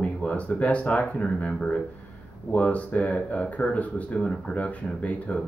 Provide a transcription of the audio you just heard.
Me was, the best I can remember it, was that Curtis was doing a production of Beethoven.